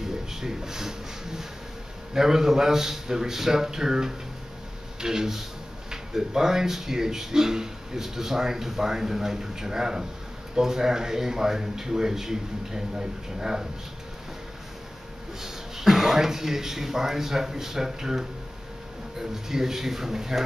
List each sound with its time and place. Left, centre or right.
0.0 s a sound: centre
2.1 s speech: centre
15.4 s speech: centre